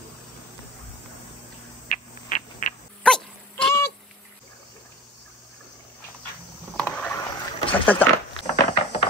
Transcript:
来た来た来た。